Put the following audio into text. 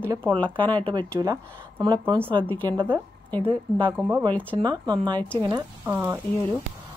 ഇതിൽ പൊള്ളക്കാനായിട്ട് പറ്റില്ല. നമ്മളെപ്പോഴും ശ്രദ്ധിക്കേണ്ടത് ഇത് ഉണ്ടാക്കുമ്പോൾ വെളിച്ചെണ്ണ നന്നായിട്ട് ഇങ്ങനെ ഈ ഒരു